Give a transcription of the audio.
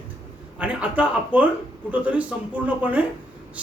आणि आता आपण कुठंतरी संपूर्णपणे.